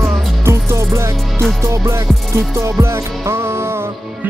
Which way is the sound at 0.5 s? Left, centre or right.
Right.